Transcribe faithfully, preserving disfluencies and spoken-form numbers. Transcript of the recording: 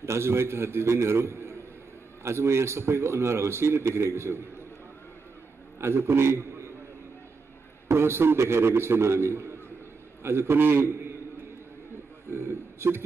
दाजुभाइ तथा दिदीबहिनीहरू, आज म यहाँ सबैको अनुहार हँसिलो देखिरहेको छु। आज कुनै प्रहसन देखाइरहेको छैनौँ हामी। आज कुनै चुटकी।